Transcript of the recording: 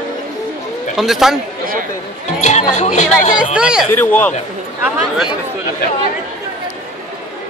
¿Dónde están? Universal Studios. City Walk. Ajá. Universal Studios.